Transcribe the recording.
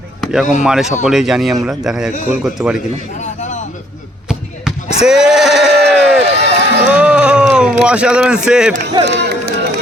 এরকম মারে সকলেই জানি আমরা, দেখা যাক গোল করতে পারি কিনা। সেভ! ও অসাধারণ সেভ।